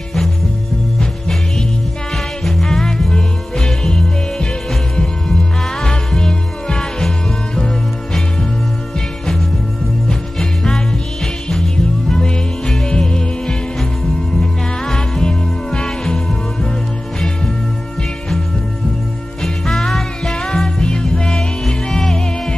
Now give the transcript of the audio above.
Each night and day, baby, I've been crying over you. I need you, baby, and I've been crying over you. I love you, baby.